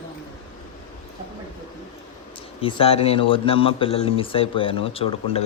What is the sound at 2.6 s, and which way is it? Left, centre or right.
Speech, centre.